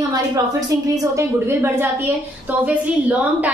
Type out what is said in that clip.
हमारी profits increase होते हैं, गुडविल बढ़ जाती है, तो ऑब्वियसली लॉन्ग।